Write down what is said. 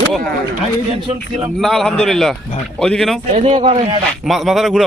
না আলহামদুলিল্লাহ। ওইদিকে নাও, এদিকে করেন। মাথাটা ঘুরাও।